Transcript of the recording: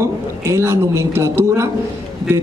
En la nomenclatura de